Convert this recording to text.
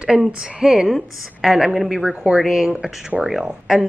And tint, and I'm gonna be recording a tutorial. And